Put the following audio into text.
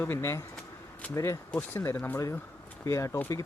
പിന്നെ ഇവർ ക്വസ്റ്റ്യൻ തരും, നമ്മളൊരു ടോപ്പിക്ക്.